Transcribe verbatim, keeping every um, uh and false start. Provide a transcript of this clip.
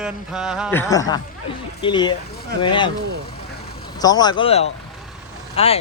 นทาง กิริเมื่อยแห้ง สองร้อยก็เลยเหรอ ไอ้